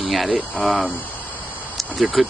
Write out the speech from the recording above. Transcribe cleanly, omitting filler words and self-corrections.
At it, there could